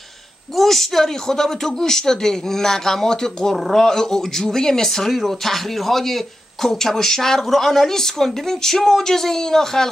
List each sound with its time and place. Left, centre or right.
0.6 s speech: centre
3.5 s speech: centre